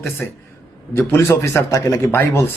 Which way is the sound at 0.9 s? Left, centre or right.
Left.